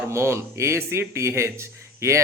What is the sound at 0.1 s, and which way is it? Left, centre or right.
Speech, right.